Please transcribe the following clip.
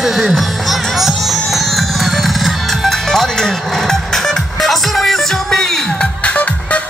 Dedi. Hadi gelin. Hazır mıyız Can Bey?